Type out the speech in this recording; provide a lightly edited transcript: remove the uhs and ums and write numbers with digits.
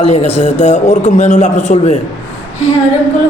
পালিয়ে গেছে, তা ওরকম ম্যান হলে আপনার চলবে? হ্যাঁ, ওরকম।